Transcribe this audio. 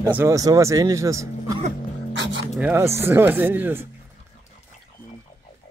Ja, sowas Ähnliches. Ja, sowas Ähnliches.